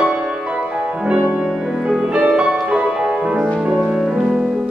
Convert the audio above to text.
(no speech)